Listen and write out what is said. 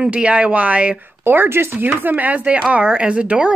DIY, or just use them as they are as a door.